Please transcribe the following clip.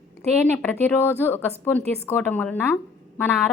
తేనె ప్రతిరోజు ఒక స్పూన్ తీసుకోవటం వలన మన.